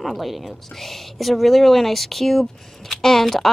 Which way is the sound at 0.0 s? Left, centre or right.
Centre.